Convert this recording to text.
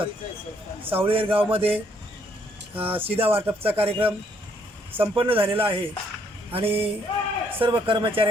सावळीविहीर गावामध्ये शिधा वाटपचा कार्यक्रम संपन्न झालेला आहे आणि सर्व कर्मचारी.